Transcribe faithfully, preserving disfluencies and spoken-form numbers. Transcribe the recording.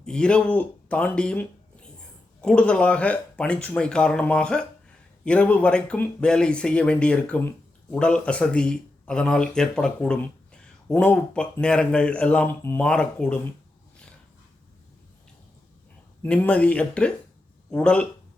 இரவு தாண்டியும் கூடுதலாக பணிச்சுமை காரணமாக இரவு வரைக்கும் வேலை செய்ய வேண்டியிருக்கும். உடல் அசதி அதனால் ஏற்படக்கூடும். உணவு ப நேரங்கள் எல்லாம் மாறக்கூடும். நிம்மதியற்று உடல்.